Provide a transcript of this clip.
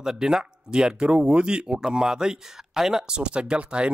Dhinac diyaargarowgoodii uu dhammaaday, ayna suurtagal tahay.